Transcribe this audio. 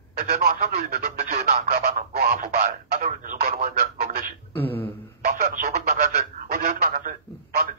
Ɛkyɛ no Asante Region na dominate na Accra ba na Brong Ahafo baa, other regions nkɔ no mo anya nomination. But sɛ no so wobɛtumi aka sɛ wode wobɛtumi aka sɛ parliament.